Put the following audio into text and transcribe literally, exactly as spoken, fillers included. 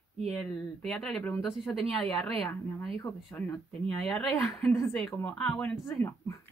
Y el pediatra le preguntó si yo tenía diarrea. Mi mamá dijo que yo no tenía diarrea. Entonces, como, ah, bueno, entonces no.